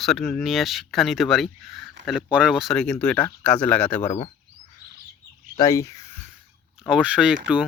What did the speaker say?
নিয়ে শিক্ষা নিতে পারি, তাহলে পরের বছরে কিন্তু এটা কাজে লাগাতে পারবো। তাই অবশ্যই একটু।